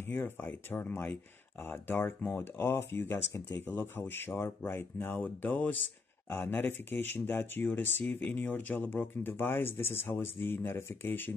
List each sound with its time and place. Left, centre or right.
0.1 s speech: left